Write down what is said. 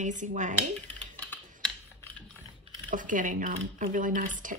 Easy way of getting a really nice